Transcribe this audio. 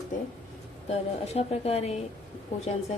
तर अशा प्रकारे पोचांचं.